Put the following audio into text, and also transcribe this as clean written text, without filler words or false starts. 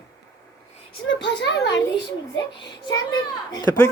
Şimdi pazar vardı işimize. Sen de Tepe.